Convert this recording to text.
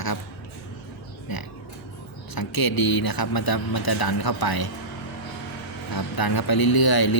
ครับ เนี่ย สังเกตดีนะครับ มันจะดันเข้าไป ครับดันเข้าไปเรื่อยๆ